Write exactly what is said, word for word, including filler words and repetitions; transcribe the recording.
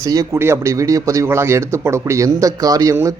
செய்யக்கூடிய அப்படி வீடியோ பதிவுகளாக எடுத்து போடக்கூடிய எந்த காரியங்களும்.